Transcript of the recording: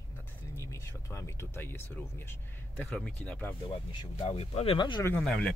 Nad tylnymi światłami tutaj jest również. Te chromiki naprawdę ładnie się udały. Powiem wam, że wyglądają lepiej.